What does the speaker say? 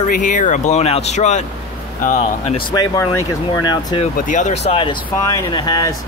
Over here, a blown out strut, and the sway bar link is worn out too, but the other side is fine, and it has